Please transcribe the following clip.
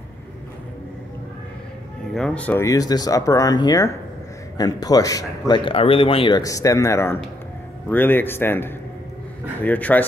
There you go. So use this upper arm here and push. Like, I really want you to extend that arm. Really extend. So your tricep.